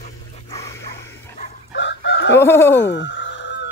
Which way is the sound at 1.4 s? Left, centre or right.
Left.